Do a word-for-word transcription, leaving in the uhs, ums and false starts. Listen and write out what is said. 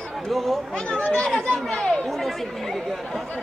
Luego, cuando estéis encima, uno se tiene que quedar abajo.